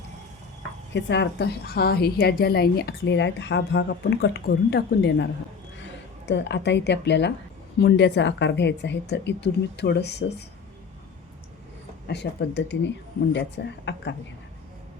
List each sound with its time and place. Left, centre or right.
0.9 s a woman's voice: left
12.0 s a woman's voice: left